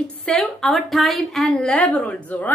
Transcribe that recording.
It saves our time and labor also, right?